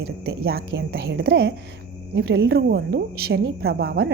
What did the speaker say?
ಇರುತ್ತೆ. ಯಾಕೆ ಅಂತ ಹೇಳಿದ್ರೆ ಇವರೆಲ್ರಿಗೂ ಒಂದು ಶನಿ ಪ್ರಭಾವ.